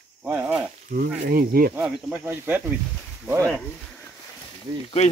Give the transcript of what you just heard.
Olha, olha. É rinzinha. Olha, Vitor, mais de perto, Vitor. Olha. Coisa.